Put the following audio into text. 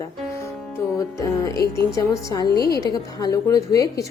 তো এই 3 চামচ চাল নিয়ে এটাকে ভালো করে ধুয়ে কিছু।